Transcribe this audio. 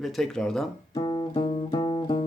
Ve tekrardan.